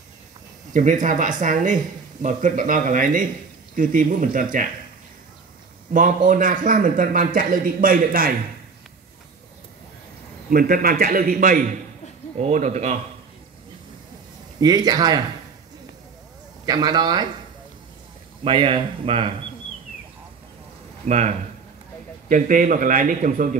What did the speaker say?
ជម្រាបថាវ៉ាក់សាំងនេះបើគិតមកដល់កន្លែងនេះគឺទី1មិនទាន់ចាក់បងប្អូនណាខ្លះមិនទាន់បានចាក់លើកទី3លើកដៃមិនទាន់បានចាក់លើកទី3អូដល់ទាំងអស់និយាយចាក់ហើយចាក់មកដល់ហើយ3ហើយបាទបាទចឹងទេមកកន្លែងនេះខ្ញុំសូម។